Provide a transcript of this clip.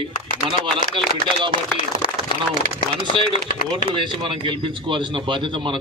మన వరంగల్ బిడ్డ కాబట్టి మనం వన్ సైడ్ ఓట్లు వేసి మనం గెలిపించుకోవాల్సిన బాధ్యత మన.